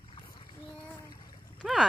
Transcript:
Yeah.